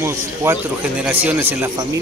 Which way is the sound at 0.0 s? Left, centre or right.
Centre.